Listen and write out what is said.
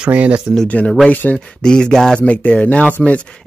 Trend. That's the new generation. These guys make their announcements.